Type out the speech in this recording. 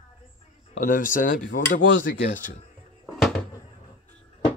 I've never seen it before. There was the gasket.